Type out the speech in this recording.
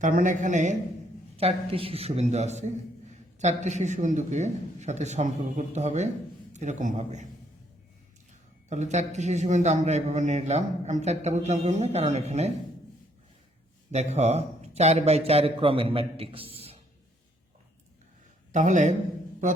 তার মানে এখানে চারটি শীর্ষবিন্দু আছে, চারটি শীর্ষবিন্দুকে সাথে সম্পর্ক করতে হবে এরকমভাবে। তাহলে চারটি শীর্ষবিন্দু আমরা এভাবে নিলাম। আমি চারটা বুঝলাম কেমন? কারণ এখানে দেখো 4 বাই 4 ক্রমের ম্যাট্রিক্স। তাহলে।